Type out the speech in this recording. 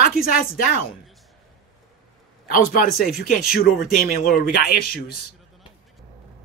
Knock his ass down. I was about to say, if you can't shoot over Damian Lillard, we got issues.